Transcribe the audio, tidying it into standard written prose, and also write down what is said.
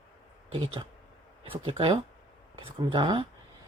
되겠죠? 해석될까요? 계속합니다.